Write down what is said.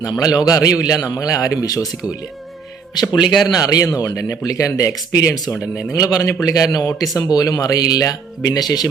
നമ്മളെ ലോകം അറിയില്ല, നമ്മളെ ആരും വിശ്വസിക്കൂല. പക്ഷെ പുള്ളിക്കാരനെ അറിയുന്നതുകൊണ്ട് തന്നെ, പുള്ളിക്കാരൻ്റെ എക്സ്പീരിയൻസ് കൊണ്ട് തന്നെ, നിങ്ങൾ പറഞ്ഞ പുള്ളിക്കാരന് ഓട്ടിസം പോലും അറിയില്ല, ഭിന്നശേഷി.